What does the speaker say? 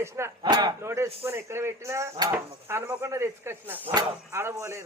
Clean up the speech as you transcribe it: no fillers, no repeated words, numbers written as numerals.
లోడేసుకొని ఎక్కడ పెట్టినా హనుమకొండ తెచ్చుకొచ్చిన, ఆడపోలేదు.